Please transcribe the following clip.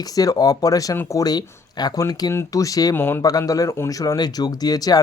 Operation করে এখন কিন্তু সে মোহনবাগান দলের অনুশীলনে যোগ দিয়েছে। আর।